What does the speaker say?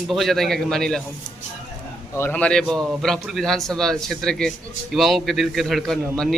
बहुत ज़्यादा इनका के मानीला हम और हमारे ब्रह्मपुर विधानसभा क्षेत्र के युवाओं के दिल के धड़कन माननीय।